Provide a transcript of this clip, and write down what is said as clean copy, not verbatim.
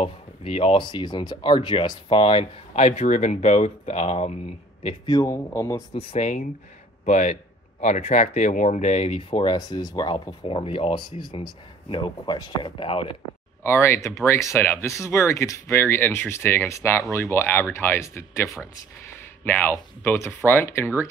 The All Seasons are just fine. I've driven both. They feel almost the same, but on a track day, a warm day, the 4S's will outperform the All Seasons, no question about it. All right, the brake setup. This is where it gets very interesting, and it's not really well advertised, the difference. Now, both the front and rear